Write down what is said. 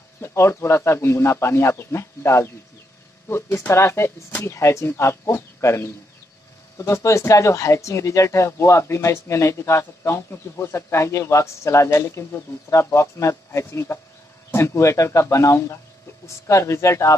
उसमें और थोड़ा सा गुनगुना पानी आप उसमें डाल दीजिए। तो इस तरह से इसकी हैचिंग आपको करनी है। तो दोस्तों इसका जो हैचिंग रिजल्ट है वो अभी मैं इसमें नहीं दिखा सकता हूँ, क्योंकि हो सकता है ये बॉक्स चला जाए, लेकिन जो दूसरा बॉक्स मैं हैचिंग का इंक्यूबेटर का बनाऊँगा तो उसका रिजल्ट आप।